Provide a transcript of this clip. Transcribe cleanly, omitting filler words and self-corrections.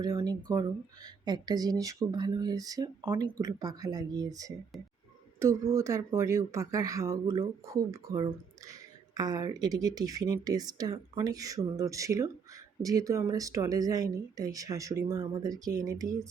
অনেক গরম। একটা জিনিস খুব ভালো হয়েছে, অনেকগুলো পাখা লাগিয়েছে, তবুও তারপরেও পাখার হাওয়াগুলো খুব গরম। আর এদিকে টিফিনের টেস্টটা অনেক সুন্দর ছিল। যেহেতু আমরা স্টলে যাইনি, তাই শাশুড়ি মা আমাদেরকে এনে দিয়েছে।